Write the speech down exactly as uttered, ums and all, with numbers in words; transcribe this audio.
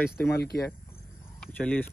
इस्तेमाल किया है। चलिए।